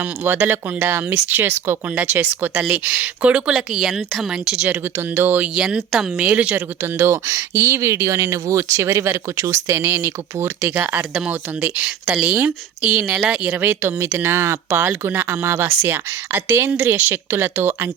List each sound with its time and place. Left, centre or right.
0.0 s speech: right
3.5 s speech: centre
4.9 s speech: right
5.5 s speech: centre
6.1 s speech: right
6.8 s speech: right
11.3 s speech: centre
13.6 s speech: right